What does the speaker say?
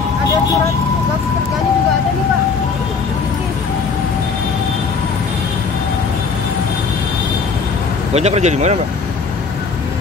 Ada surat tugas kerjanya juga ada nih, Pak. Banyak kerja di mana, Mbak?